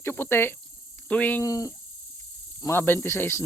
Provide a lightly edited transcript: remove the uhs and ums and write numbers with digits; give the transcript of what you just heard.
Puti, tuwing mga 26.